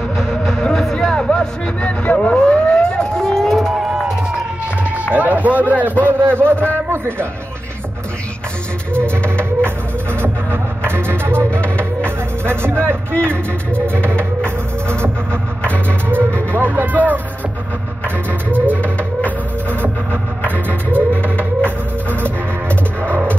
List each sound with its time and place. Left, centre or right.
0.4 s music: centre
1.8 s speech: left
2.2 s siren: left
3.2 s run: centre
5.1 s a sound: right
6.2 s a man's voice: right
10.2 s music: right
12.4 s speech: right
13.9 s music: right
16.1 s speech: right
18.8 s music: left
20.4 s music: right